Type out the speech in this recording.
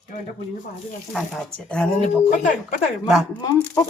എന്റെ കുഞ്ഞിന് പാല് കാച്ചി. ആ കാച്ച്. ആ, നിന്ന് പൊക്കോ. ഇപ്പൊ തരും, ഇപ്പൊ തരും. ഇപ്പൊ.